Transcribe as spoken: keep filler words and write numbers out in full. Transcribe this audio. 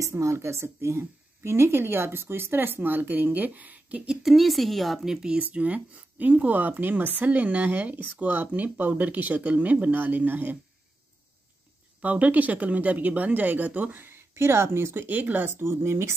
इस्तेमाल कर सकते हैं। पीने के लिए आप इसको इस तरह इस्तेमाल करेंगे कि इतनी सी ही आपने पीस जो है इनको आपने मसल लेना है, इसको आपने पाउडर की शक्ल में बना लेना है। पाउडर की शक्ल में जब ये बन जाएगा तो फिर आपने इसको एक गिलास दूध में मिक्स।